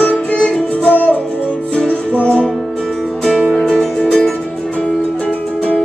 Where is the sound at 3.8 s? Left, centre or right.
Centre.